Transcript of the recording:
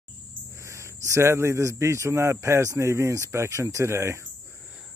Sadly, this beach will not pass Navy inspection today.